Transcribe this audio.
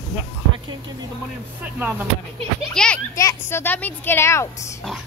No, I can't give you the money. I'm sitting on the money. Yeah, so that means get out.